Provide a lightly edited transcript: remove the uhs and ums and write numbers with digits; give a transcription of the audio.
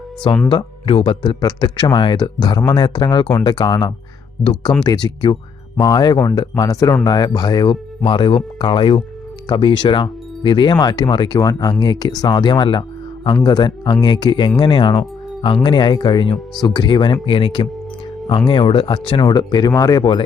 സ്വന്തം രൂപത്തിൽ പ്രത്യക്ഷമായത് ധർമ്മനേത്രങ്ങൾ കൊണ്ട് കാണാം. ദുഃഖം ത്യജിക്കൂ. മായ കൊണ്ട് മനസ്സിലുണ്ടായ ഭയവും മറിവും കളയൂ. കപീശ്വര, വിധിയെ മാറ്റിമറിക്കുവാൻ അങ്ങേക്ക് സാധ്യമല്ല. അംഗദൻ അങ്ങേക്ക് എങ്ങനെയാണോ അങ്ങനെയായി കഴിഞ്ഞു സുഗ്രീവനും എനിക്കും. അങ്ങയോട് അച്ഛനോട് പെരുമാറിയ പോലെ.